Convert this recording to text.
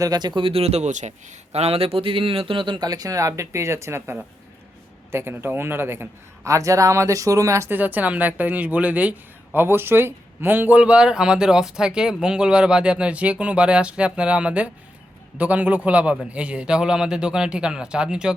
কাছে খুবই দ্রুত পৌঁছায়, কারণ আমাদের প্রতিদিনই নতুন নতুন কালেকশনের আপডেট পেয়ে যাচ্ছেন আপনারা। দেখেন এটা ওড়নাটা দেখেন। আর যারা আমাদের শোরুমে আসতে যাচ্ছেন, আমরা একটা জিনিস বলে দিই, অবশ্যই মঙ্গলবার আমাদের অফ থাকে। মঙ্গলবার বাদে আপনারা যে কোনো বারে আসলে আপনারা আমাদের দোকানগুলো খোলা পাবেন। এই যে এটা হলো আমাদের দোকানের ঠিকানা, চাঁদনি চক।